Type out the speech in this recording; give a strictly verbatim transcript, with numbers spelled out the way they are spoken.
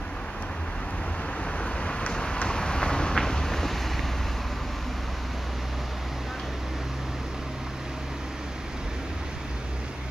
(no speech)